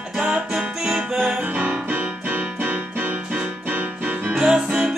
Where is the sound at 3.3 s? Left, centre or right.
Right.